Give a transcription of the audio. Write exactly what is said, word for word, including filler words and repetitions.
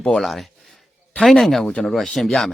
ပေါ်လာတယ်ထိုင်းနိုင်ငံကိုကျွန်တော်တို့ကရှင်ပြမယ်။